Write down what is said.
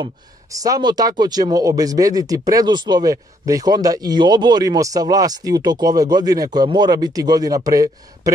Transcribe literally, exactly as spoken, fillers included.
Samo tako ćemo obezbediti preduslove da ih onda i oborimo sa vlasti u toku ove godine, koja mora biti godina pre, pre.